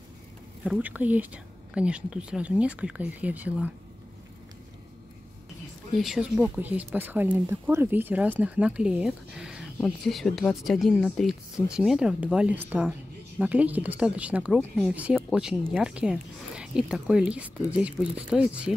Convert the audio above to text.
Ручка есть. Конечно, тут сразу несколько их я взяла. Еще сбоку есть пасхальный декор в виде разных наклеек. Вот здесь вот 21 на 30 сантиметров, два листа. Наклейки достаточно крупные, все очень яркие. И такой лист здесь будет стоить 7.